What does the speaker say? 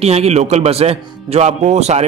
यहाँ की local bus है जो आपको सारे